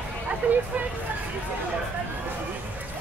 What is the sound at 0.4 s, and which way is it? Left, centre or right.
Speech, right.